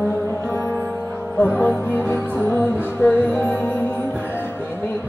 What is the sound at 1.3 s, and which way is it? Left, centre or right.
Music, left.